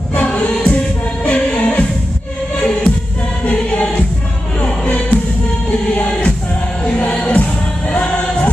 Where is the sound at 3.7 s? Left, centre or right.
Centre.